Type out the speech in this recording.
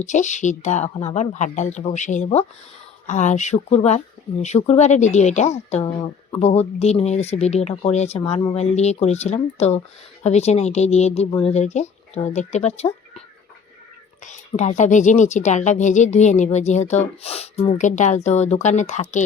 হচ্ছে সিদ্ধা। এখন আবার ভাত ডালটা বসিয়ে দেবো। আর শুক্রবারের ভিডিও এটা, তো বহুত দিন হয়ে গেছে ভিডিওটা পড়ে আছে, মার মোবাইল দিয়ে করেছিলাম, তো ভেবেছি না এটাই দিয়ে দিই বন্ধুদেরকে। তো দেখতে পাচ্ছ ডালটা ভেজে নিচ্ছি, ডালটা ভেজে ধুয়ে নেব, যেহেতু মুগের ডাল তো দোকানে থাকে।